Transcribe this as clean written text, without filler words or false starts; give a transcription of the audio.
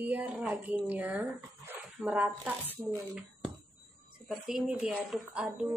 Biar raginya merata semuanya. Seperti ini diaduk-aduk.